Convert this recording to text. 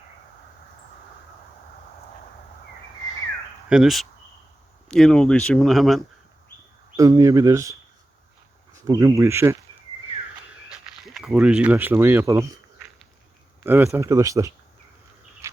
Henüz yeni olduğu için bunu hemen önleyebiliriz. Bugün bu işi koruyucu ilaçlamayı yapalım. Evet arkadaşlar.